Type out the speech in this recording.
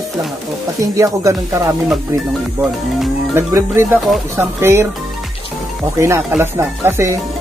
Lang ako. Kasi hindi ako ganun karami mag-breed ng ibon. Nagbre-breed ako, isang pair, okay na, kalas na. Kasi